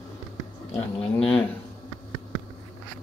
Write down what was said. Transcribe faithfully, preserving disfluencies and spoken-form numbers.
อ่างล้างหน้า